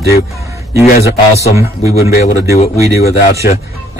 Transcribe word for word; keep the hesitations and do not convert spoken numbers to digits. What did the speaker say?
Do. You guys are awesome. We wouldn't be able to do what we do without you.